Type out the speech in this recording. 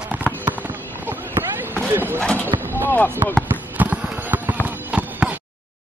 Oh, I smoked.